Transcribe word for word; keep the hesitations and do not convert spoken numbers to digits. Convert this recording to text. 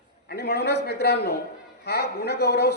आणि म्हणूनच मित्रांनो, हा गुणगौरव.